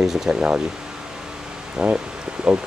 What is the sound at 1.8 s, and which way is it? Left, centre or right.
Speech, centre.